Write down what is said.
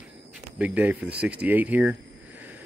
Big day for the 68 here.